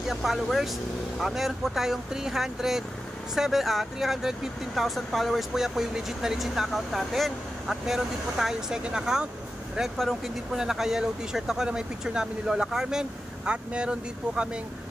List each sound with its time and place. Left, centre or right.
0.1 s speech: centre
4.7 s speech: centre
9.9 s speech: centre